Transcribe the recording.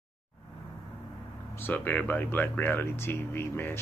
What's up, everybody? Black Reality TV, man.